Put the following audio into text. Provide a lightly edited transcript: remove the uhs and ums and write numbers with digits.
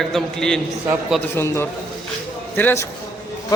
একদম ক্লিন সব, কত সুন্দর। ধীরেশ।